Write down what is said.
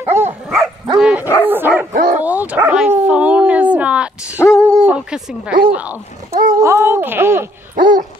It's so cold, my phone is not focusing very well. Okay.